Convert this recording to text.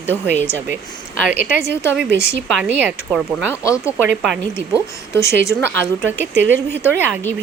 হয়ে যাবে। আর এটা যেহেতু আমি বেশি পানি অ্যাড করব না, অল্প করে পানি দিব, তো সেই জন্য আলুটাকে তেলের ভেতরে আগে।